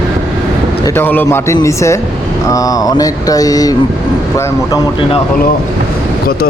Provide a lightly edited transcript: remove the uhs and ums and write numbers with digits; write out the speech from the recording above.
এটা হলো মাটির নিচে, অনেকটাই প্রায় মোটামুটি না হলো কত।